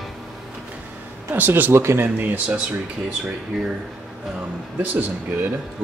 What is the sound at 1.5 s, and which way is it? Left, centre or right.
Speech, right.